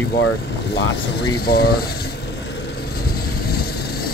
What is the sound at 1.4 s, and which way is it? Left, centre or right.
Speech, left.